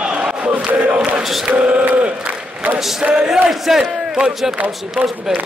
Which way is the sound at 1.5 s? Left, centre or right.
Right.